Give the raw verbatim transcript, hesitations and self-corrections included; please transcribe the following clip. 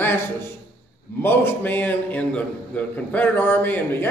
Manassas, most men in the, the Confederate Army and the